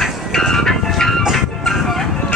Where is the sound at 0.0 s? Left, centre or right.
Centre.